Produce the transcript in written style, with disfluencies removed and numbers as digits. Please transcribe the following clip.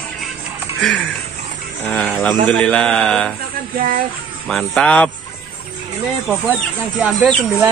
Nah, alhamdulillah. Mantap. Ini bobot yang diambil 9.